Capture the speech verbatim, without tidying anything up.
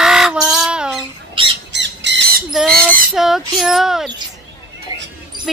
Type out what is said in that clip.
Oh wow. That's so cute.